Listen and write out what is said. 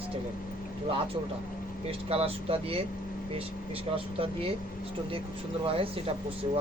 স্টাইলের। এটা হলো আঁচলটা, পেস্ট কালার সুতা দিয়ে, পেস্ট কালার সুতা দিয়ে স্টোন দিয়ে খুব সুন্দরভাবে সেট আপ করছে।